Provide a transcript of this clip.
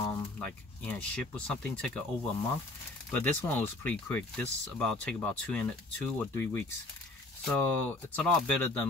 Like in a ship or something, take over a month. But this one was pretty quick. This about take about 2 or 3 weeks. So it's a lot better than